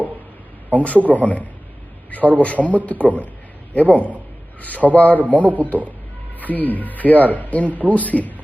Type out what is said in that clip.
অংশগ্রহণে সর্বসম্মতিক্রমে এবং সবার মনোপুত free, fair, inclusive.